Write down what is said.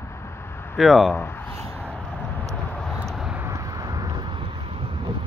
Ja.